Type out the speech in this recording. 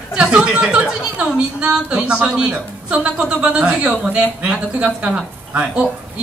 じゃあそんな栃木のみんなと一緒にそんな言葉の授業もね、9月から、お。